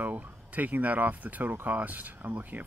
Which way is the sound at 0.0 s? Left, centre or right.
Right.